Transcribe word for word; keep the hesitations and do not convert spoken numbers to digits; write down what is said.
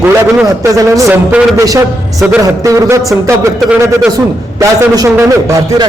गोळ्या घालून हत्या झाल्याने संपूर्ण देशात सदर हत्येविरोधात संताप व्यक्त करण्यात येत असून त्याच अनुषंगाने भारतीय.